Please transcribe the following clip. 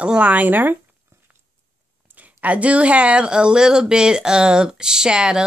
liner. I do have a little bit of shadow.